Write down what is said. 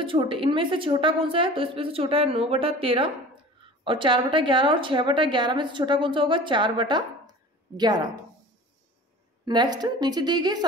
छोटे, इनमें से छोटा कौन सा है? तो इसमें से छोटा है 9/13 और 4/11 और 6/11 में से छोटा कौन सा होगा? 4/11। नेक्स्ट, नीचे दिए गए।